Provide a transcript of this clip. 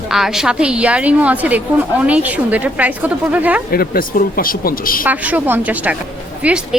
আর সাথে ইয়ারিংও আছে, দেখুন অনেক সুন্দর। এটা প্রাইস কত পড়বে ভাইয়া? এটা প্রাইস পড়বে 550। 550 টাকা। ভিউয়ার্স,